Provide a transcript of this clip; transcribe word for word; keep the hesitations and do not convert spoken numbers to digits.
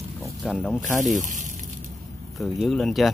Cốt cành đóng khá đều từ dưới lên trên.